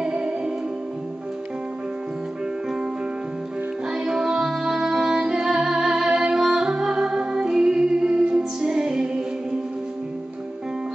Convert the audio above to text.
I wondered what you'd say.